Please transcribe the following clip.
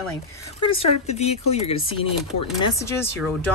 We're going to start up the vehicle. You're going to see any important messages, your odometer.